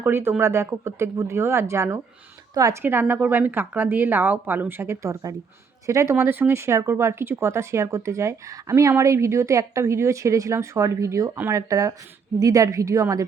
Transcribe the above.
করি, তোমরা দেখো প্রত্যেক ভিডিও আর জানো। তো আজকে রান্না করবো আমি কাঁকড়া দিয়ে লাউ পালং শাকের তরকারি, সেটাই তোমাদের সঙ্গে শেয়ার করবো। আর কিছু কথা শেয়ার করতে চাই। আমি আমার এই ভিডিওতে একটা ভিডিও ছেড়েছিলাম, শর্ট ভিডিও, আমার একটা দিদার ভিডিও আমাদের।